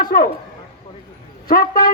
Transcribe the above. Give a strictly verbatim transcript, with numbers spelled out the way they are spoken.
আসো। সপ্তাহে।